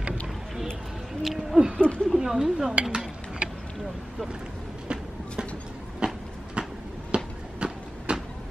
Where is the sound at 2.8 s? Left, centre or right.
Right.